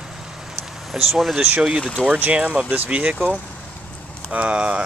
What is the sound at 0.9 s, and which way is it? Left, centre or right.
Speech, centre.